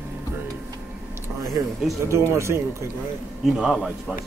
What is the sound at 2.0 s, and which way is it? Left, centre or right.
Speech, right.